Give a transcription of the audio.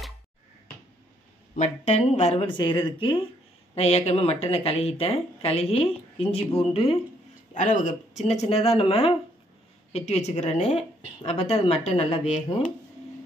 Mutton வறுவல் செய்கிறதுக்கு நான் ஏற்கனவே மட்டனை கழுகிட்டேன். கழுகி இஞ்சி பூண்டு அளவுக்கு சின்ன சின்னதாக நம்ம வெட்டி வச்சுக்கிறேன்னு, அப்போ தான் அது மட்டன் நல்லா வேகும்.